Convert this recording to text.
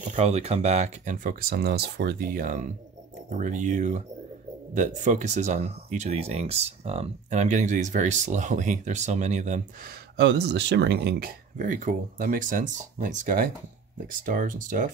I'll probably come back and focus on those for the review that focuses on each of these inks. And I'm getting to these very slowly. There's so many of them. Oh, this is a shimmering ink. Very cool. That makes sense. Night sky, like stars.